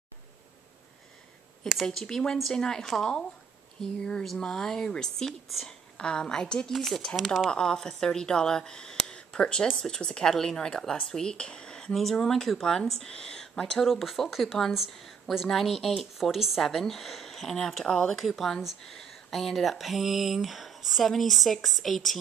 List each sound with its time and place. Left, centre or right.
1.9 s a woman's voice: centre
6.7 s speech: centre
7.5 s a woman's voice: centre
11.9 s a woman's voice: centre
13.8 s a woman's voice: centre
16.6 s a woman's voice: centre